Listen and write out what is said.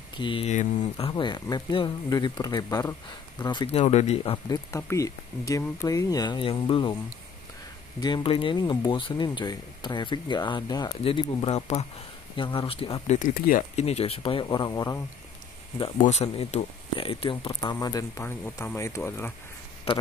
Makin apa ya, mapnya udah diperlebar, grafiknya udah diupdate, tapi gameplaynya yang belum. Gameplaynya ini ngebosenin coy, traffic nggak ada. Jadi beberapa yang harus diupdate itu ya ini coy, supaya orang-orang nggak bosen itu ya. Itu yang pertama dan paling utama itu adalah.